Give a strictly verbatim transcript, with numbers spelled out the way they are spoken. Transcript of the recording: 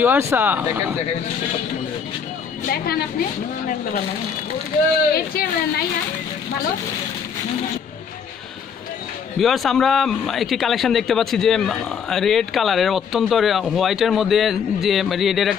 Viewers, দেখেন, দেখাই। দেখান আপনি, এর চেয়ে নাই আর ভালো। ভিউয়ার্স, আমরা একটি কালেকশন দেখতে পাচ্ছি যে রেড কালারের, অত্যন্ত হোয়াইটের মধ্যে যে রেডের।